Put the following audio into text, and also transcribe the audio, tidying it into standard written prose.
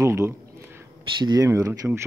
Bozuldu. Bir şey diyemiyorum çünkü.